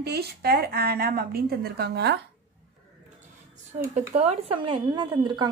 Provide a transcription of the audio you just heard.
Per annum அப்படின்னு தந்திருக்காங்க. So இப்போ தேர்ட் சம்மில் என்ன தந்திருக்காங்க?